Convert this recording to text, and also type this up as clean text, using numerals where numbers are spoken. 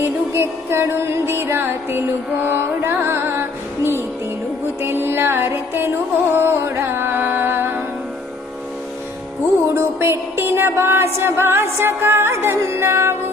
తెలుగెక్కడుందిరా తెలుగోడా, నీ తెలుగు తెల్లారె తెలుగోడా. కూడు పెట్టిన భాష భాష కాదన్నావు.